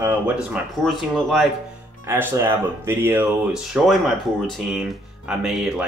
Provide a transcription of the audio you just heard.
What does my pool routine look like? Actually, I have a video showing my pool routine I made.